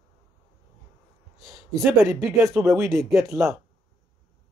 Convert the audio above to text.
He say, but the biggest problem wey e dey get now.